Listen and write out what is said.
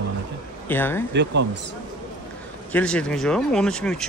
Aka. Yog'i? Dehqonmiz. Kelishadigan joyi 13 300.